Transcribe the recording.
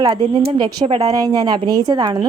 അതിൽ നിന്നും രക്ഷപ്പെടാനായി ഞാൻ അഭിനയിച്ചതാണെന്ന്.